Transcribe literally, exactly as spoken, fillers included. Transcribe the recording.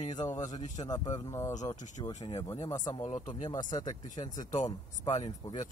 Zauważyliście na pewno, że oczyściło się niebo. Nie ma samolotów, nie ma setek tysięcy ton spalin w powietrzu.